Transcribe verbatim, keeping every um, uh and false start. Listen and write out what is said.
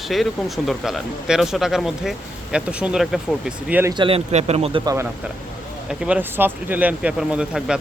সেই রকম সুন্দর কালার। তেরোশো টাকার মধ্যে এত সুন্দর একটা four piece real Italian ক্র্যাপের মধ্যে পাবেন আপনারা, একেবারে সফট ইটালিয়ান ক্র্যাপের মধ্যে থাকবে।